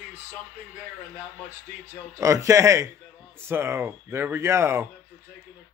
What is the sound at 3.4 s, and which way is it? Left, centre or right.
Speech, right.